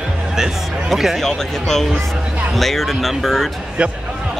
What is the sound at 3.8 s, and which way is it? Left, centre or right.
Speech, right.